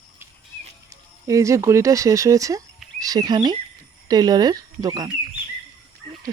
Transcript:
এই যে গলিটা শেষ হয়েছে সেখানেই টেইলরের দোকান। তো।